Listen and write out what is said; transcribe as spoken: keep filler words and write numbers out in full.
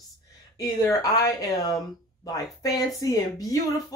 Either I am like fancy and beautiful.